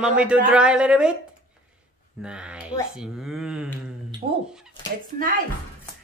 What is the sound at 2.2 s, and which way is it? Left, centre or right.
Speech, centre.